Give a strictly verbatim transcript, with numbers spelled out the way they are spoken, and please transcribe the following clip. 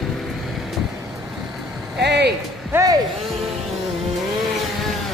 Hey! Hey!